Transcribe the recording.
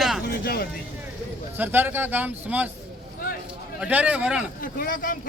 સરધારકા ગામ સમસ્ત 18 વરણ.